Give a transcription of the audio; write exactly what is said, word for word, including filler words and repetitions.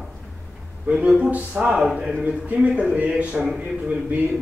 When you put salt and with chemical reaction, it will be.